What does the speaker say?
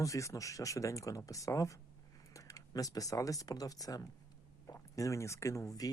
Ну, звісно ж, я швиденько написав. Ми списались з продавцем. Він мені скинув.